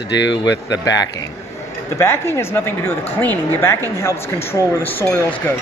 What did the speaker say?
To do with the backing. The backing has nothing to do with the cleaning. The backing helps control where the soils go.